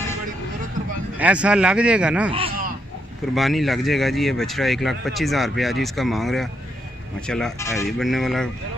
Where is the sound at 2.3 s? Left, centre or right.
Centre.